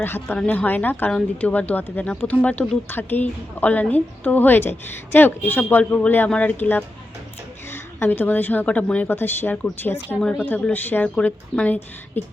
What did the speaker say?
হাত পালানো হয় না, কারণ দ্বিতীয়বার দোয়াতে দেয় না। প্রথমবার তো দুধ থাকেই অলানি, তো হয়ে যায়। যাই হোক, এসব গল্প বলে আমার আর কি লাভ। আমি তোমাদের সঙ্গে কটা মনের কথা শেয়ার করছি আজকে। মনের কথাগুলো শেয়ার করে মানে।